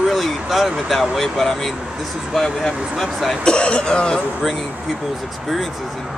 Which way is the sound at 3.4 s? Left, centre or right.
Left.